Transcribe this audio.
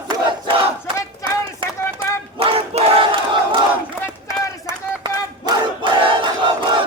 শুভেচ্ছার স্বাগতম, শুভেচ্ছার স্বাগতম।